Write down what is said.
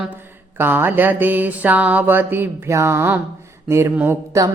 കാലദേശാവധിഭ്യാം നിർമുക്തം.